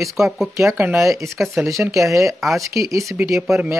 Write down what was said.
इसको आपको क्या करना है, इसका सोल्यूशन क्या है, आज की इस वीडियो पर मैं